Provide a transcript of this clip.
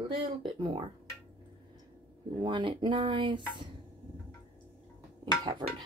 A little bit more. We want it nice and covered.